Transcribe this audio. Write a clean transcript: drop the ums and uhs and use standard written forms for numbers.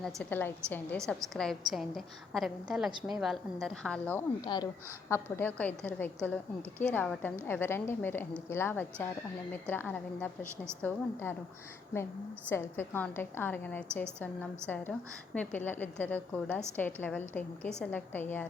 నచ్చితే లైక్ చేయండి, సబ్స్క్రైబ్ చేయండి. అరవింద, లక్ష్మి వాళ్ళందరూ హాల్లో ఉంటారు. అప్పుడే ఒక ఇద్దరు వ్యక్తులు ఇంటికి రావటం, ఎవరండి మీరు, ఎందుకు ఇలా వచ్చారు అని మిత్ర అరవింద ప్రశ్నిస్తూ ఉంటారు. మేము self contact organise చేస్తున్నాం సారు, మీ పిల్లలు ఇద్దరు కూడా స్టేట్ లెవెల్ టీంకి సెలెక్ట్ అయ్యారు.